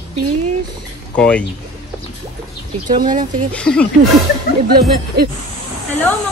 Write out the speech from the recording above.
Fish. Koi. Picture mo na lang, sige. I-vlog na. Hello.